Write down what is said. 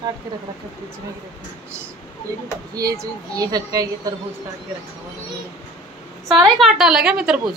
काट के रख रखा है फ्रिज में। ये जो ये रखा है, ये तरबूज काट के रखा हुआ है मम्मी ने। सारा ही काट डाला क्या मैं तरबूज?